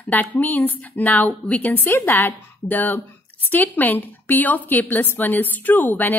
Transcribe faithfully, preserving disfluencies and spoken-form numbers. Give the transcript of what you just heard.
That means now we can say that the statement P of k plus one is true whenever